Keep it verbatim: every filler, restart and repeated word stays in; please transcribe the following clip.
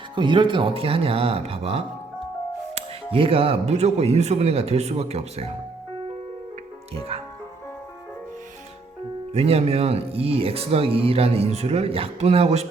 그럼 이럴 때는 어떻게 하냐? 봐봐. 얘가 무조건 인수분해가 될 수밖에 없어요. 얘가. 왜냐하면 이 x 더하기 이라는 인수를 약분하고 싶.